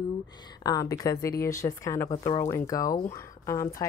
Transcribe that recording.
Because it is just kind of a throw and go type.